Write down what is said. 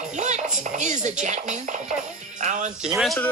What is a Jackman? Alan, can you answer this?